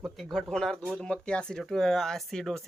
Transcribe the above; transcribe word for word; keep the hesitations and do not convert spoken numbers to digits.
मग ते घट होणार दूध, मग ते ॲसिड ॲसिडोसिस.